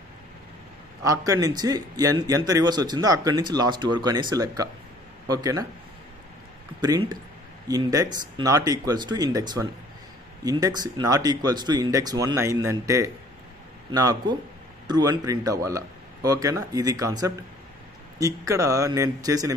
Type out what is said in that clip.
అక్కడి నుంచి ఎంత రివర్స్ వచ్చిందో అక్కడి నుంచి లాస్ట్ వరకు అనేసి లెక్క. ఓకేనా? Print index not equals to index 1. Index not equals to index 1 అయిందంటే నాకు ట్రూ అని ప్రింట్ అవ్వాలా. ఓకేనా? ఇది కాన్సెప్ట్. ఇక్కడ నేను చేసిన